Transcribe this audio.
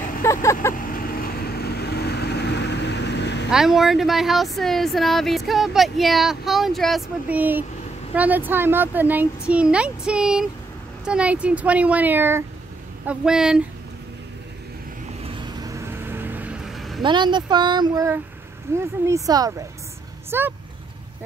I'm more into my houses and obvious code, but yeah, Holland dress would be around the time of the 1919 to 1921 era of when men on the farm were using these saw rigs. So,